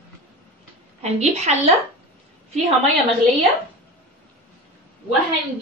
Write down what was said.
هنجيب حلة فيها مية مغلية.